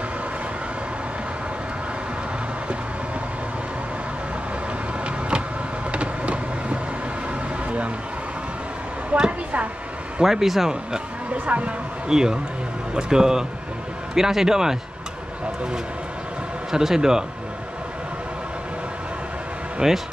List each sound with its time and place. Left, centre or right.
5.9 s vehicle: right
9.1 s a sound: right
10.2 s a man's voice: centre
11.3 s speech: right
12.1 s a man's voice: centre
16.7 s a man's voice: centre
19.8 s speech: centre